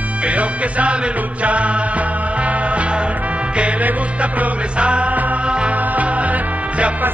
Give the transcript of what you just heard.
Pero que sabe luchar, que le gusta progresar.